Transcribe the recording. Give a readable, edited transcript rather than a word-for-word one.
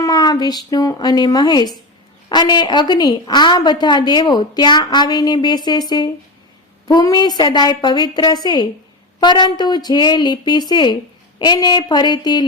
બ્રહ્મા, વિષ્ણુ અને મહેશ અને અગ્નિ, આ બધા દેવો ત્યાં આવીને બેસે છે. ભૂમિ સદાય પવિત્ર છે, પરંતુ જે લીપી છે એને ફરીથી.